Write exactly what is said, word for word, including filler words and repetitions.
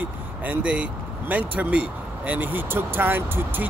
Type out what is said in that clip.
and they mentor me. And he took time to teach.